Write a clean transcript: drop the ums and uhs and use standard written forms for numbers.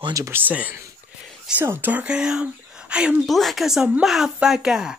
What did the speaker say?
100%. You see how dark I am? I am black as a motherfucker.